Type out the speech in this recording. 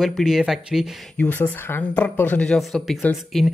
PDAF actually uses 100% of the pixels in